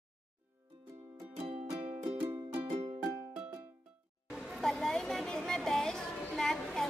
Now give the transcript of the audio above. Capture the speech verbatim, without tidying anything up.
Pallavi ma'am is my best ma'am.